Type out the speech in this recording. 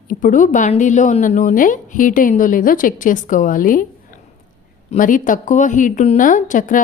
ఇప్పుడు బాండీలో ఉన్న నూనె హీట్ అయిందో లేదో చెక్ చేసుకోవాలి. మరి తక్కువ హీట్ ఉన్న చక్రాలు.